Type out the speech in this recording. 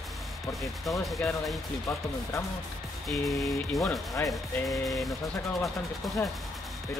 Porque todos se quedaron allí flipados cuando entramos. Y bueno, a ver, nos han sacado bastantes cosas, pero